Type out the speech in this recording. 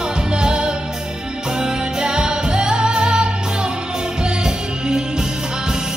Love, burned out love, no more baby. I'm